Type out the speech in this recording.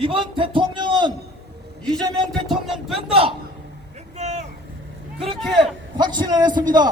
이번 대통령은 이재명 대통령 된다! 그렇게 확신을 했습니다.